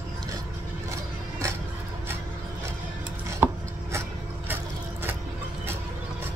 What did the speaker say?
(no speech)